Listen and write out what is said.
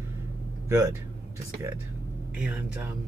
Good. Just good. And